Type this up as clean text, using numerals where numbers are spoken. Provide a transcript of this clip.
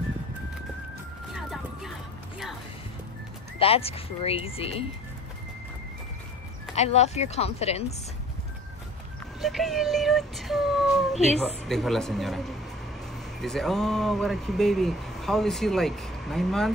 Yeah, Donnie, yeah. That's crazy. I love your confidence. Look at your little tongue. Dijo la señora. Dice, "Oh, what a cute baby. How old is he? Like 9 months?"